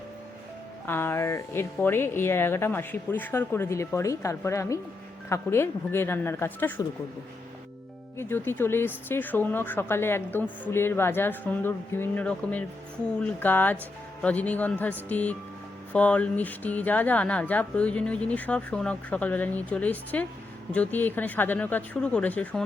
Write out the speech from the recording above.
আর এরপরে এই জায়গাটা মাসি পরিষ্কার করে দিলে পরেই তারপরে আমি ঠাকুরের ভোগের রান্নার কাজটা শুরু করব। জ্যোতি চলে এসছে। সৌনক সকালে একদম ফুলের বাজার, সুন্দর বিভিন্ন রকমের ফুল, গাছ, রজনীগন্ধার স্টিক, ফল, মিষ্টি, যা যা আনার, যা প্রয়োজনীয় জিনিস সব সৌনক সকালবেলা নিয়ে চলে এসছে। জ্যোতি এখানে সাজানোর কাজ শুরু করেছে।